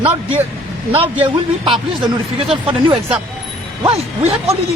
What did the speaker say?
Now they will be published the notification for the new exam. Why? We have already.